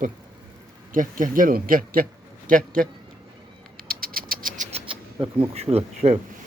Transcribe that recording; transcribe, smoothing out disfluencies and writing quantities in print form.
Bak. Gel gel gel oğlum, gel gel. Gel gel. Bakın bak şurada. Şuraya bak.